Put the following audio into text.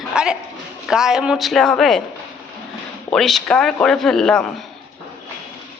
আরে গায়ে মুছলে হবে, পরিষ্কার করে ফেললাম।